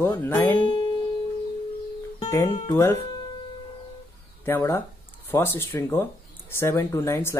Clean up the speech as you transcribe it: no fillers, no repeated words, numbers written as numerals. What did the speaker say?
9, 10, 12, त्यहाँबाट first स्ट्रिङको 7 to 9।